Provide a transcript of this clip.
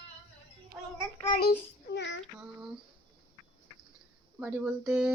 বাড়ি বলতে।